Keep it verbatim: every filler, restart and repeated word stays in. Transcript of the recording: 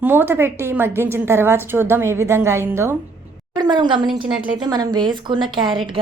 మూత పెట్టి మగ్గించిన తర్వాత చూద్దాం ఏ విధంగా అయిందో. ఇప్పుడు మనం గమనించినట్లయితే మనం వేసుకున్న క్యారెట్.